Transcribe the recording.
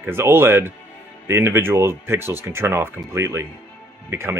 Because OLED, the individual pixels can turn off completely, becoming